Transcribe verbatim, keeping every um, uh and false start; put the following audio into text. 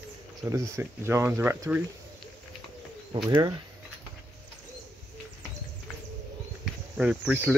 So this is Saint John's Rectory over here, where the priest.